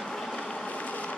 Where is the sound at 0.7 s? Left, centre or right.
Left.